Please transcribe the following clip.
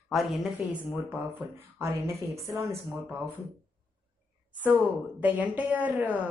Or NFA is more powerful, or NFA epsilon is more powerful. So the entire